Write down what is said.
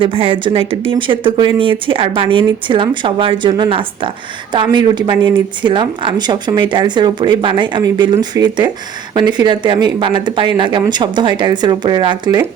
ভাইয়ের জন্য একটা ডিম সেদ্ধ করে নিয়েছি আর বানিয়ে নিচ্ছিলাম সবার জন্য নাস্তা। তো আমি রুটি বানিয়ে নিচ্ছিলাম। আমি সবসময় টাইলসের ওপরেই বানাই, আমি বেলুন ফ্রিতে মানে ফিরাতে আমি বানাতে পারি না, কেমন শব্দ হয় টাইলসের উপরে রাখলে।